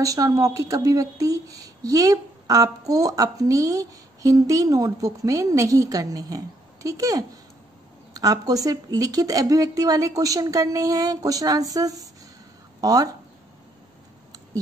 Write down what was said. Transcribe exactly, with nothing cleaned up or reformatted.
प्रश्न और मौखिक अभिव्यक्ति, ये आपको अपनी हिंदी नोटबुक में नहीं करने हैं, ठीक है। आपको सिर्फ लिखित अभिव्यक्ति वाले क्वेश्चन करने हैं, क्वेश्चन आंसर्स, और।